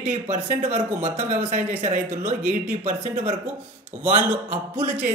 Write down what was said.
80% వరకు మొత్తం వ్యవసాయం చేసే రైతుల్లో 80% వరకు వాళ్ళు అప్పులు చేసి.